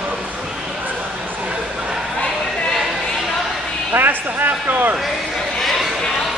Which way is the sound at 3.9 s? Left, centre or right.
Right.